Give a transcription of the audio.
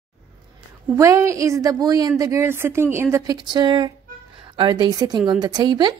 Where is the boy and the girl sitting in the picture? Are they sitting on the table?